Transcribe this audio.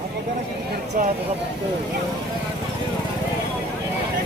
बघा ना किती खर्च हा फक्त.